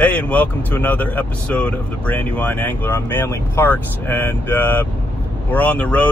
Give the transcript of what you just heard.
Hey, and welcome to another episode of the Brandywine Angler. I'm Manly Parks, and we're on the road.